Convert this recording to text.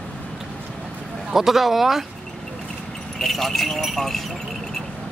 কত টাকা মামা? 500।